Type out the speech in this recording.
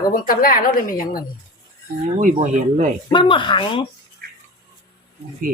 ก็เบิ่งตำราเราได้มีหยังนั่น โอ้ยบ่เห็นเลย มันมาหัง พี่